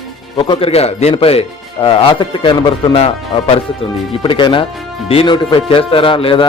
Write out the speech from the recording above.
ఒక్కొక్కరిగా దీనిపై ఆసక్తి కనబరుస్తున్న పరిస్థితి ఉంది. ఇప్పటికైనా డీనోటిఫై చేస్తారా లేదా?